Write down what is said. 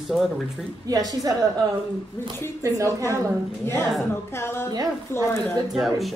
Still at a retreat? Yeah, she's at a retreat in Ocala. Yes, in Ocala, Florida. Yeah, I wish.